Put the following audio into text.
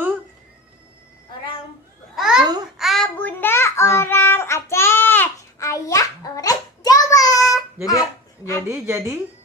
Orang Bunda orang Aceh, ayah orang Jawa. Jadi.